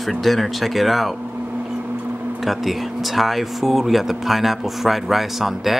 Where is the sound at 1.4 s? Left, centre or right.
Right.